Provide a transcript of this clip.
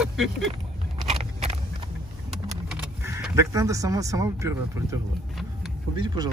Так надо сама первая протерла. Убери, пожалуйста.